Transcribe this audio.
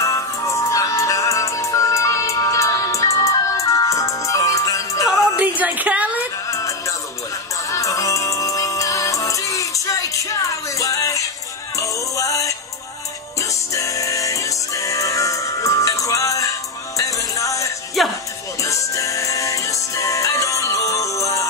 Hold on, DJ Khaled. Another one. DJ Khaled. Why, oh why, you stay and cry every night. Yeah. You stay. I don't know why.